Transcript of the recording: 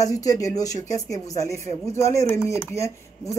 Ajoutez de l'eau chaude, qu'est-ce que vous allez faire? Vous allez remuer bien. Vous